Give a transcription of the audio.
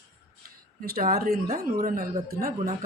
Next 6ರಿಂದ 140ನ ಗುಣಾಕಾರ.